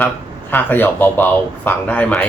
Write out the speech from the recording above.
ครับ ถ้าเขย่าเบาๆ ฟังได้ไหม